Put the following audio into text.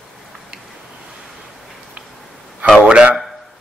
Ahora